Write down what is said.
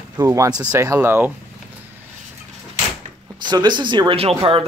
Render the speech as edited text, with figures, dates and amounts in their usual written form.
who wants to say hello. So this is the original part.